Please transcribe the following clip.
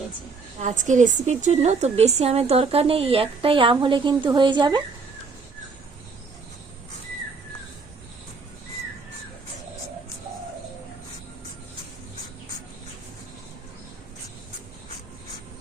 আজকে রেসিপির জন্য তো বেশি আমের দরকার নেই, এই একটাই আম হলে কিন্তু হয়ে যাবে।